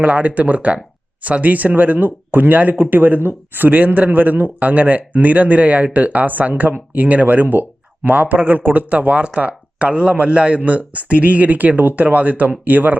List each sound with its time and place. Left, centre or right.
0.0 s speech: right